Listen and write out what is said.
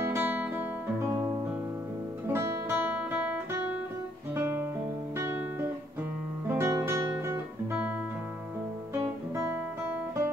(no speech)